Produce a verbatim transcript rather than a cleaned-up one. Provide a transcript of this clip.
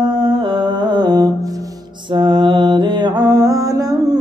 सारे आलम।